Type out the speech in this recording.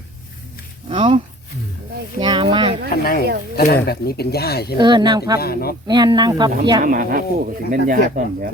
เอา ยามา ถ้านั่งแบบนี้เป็นหญ้าใช่ไหม เออนั่งพับ เป็นหญ้าเนาะ แม่นนั่งพับเพียบ หมาหาคู่ก็สิแม่นยาซ่อนเดี๋ยว